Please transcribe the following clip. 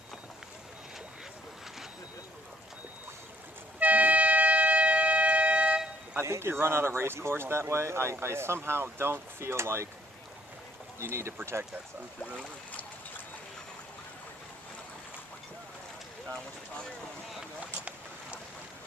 I think you run out of race course that way. I somehow don't feel like you need to protect that side.